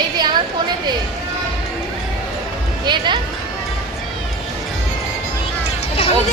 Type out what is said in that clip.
এই যে আমার ফোনেতে কে এটা?